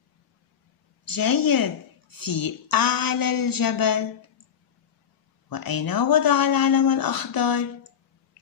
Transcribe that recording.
جيد، في أعلى الجبل. وأين وضع العلم الأخضر؟